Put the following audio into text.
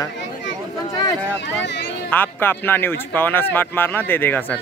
आपका अपना न्यूज पवन स्मार्ट मारना दे देगा सर।